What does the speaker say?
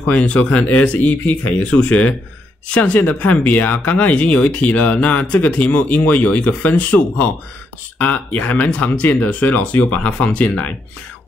欢迎收看 ASEP 凯爷数学象限的判别啊，刚刚已经有一题了。那这个题目因为有一个分数哈也还蛮常见的，所以老师又把它放进来。